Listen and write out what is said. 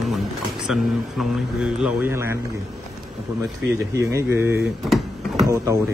Option ក្នុងនេះគឺលយឡាននេះគឺបងប្អូនមើលទ្វារចំហៀងអីគឺ auto ទេ។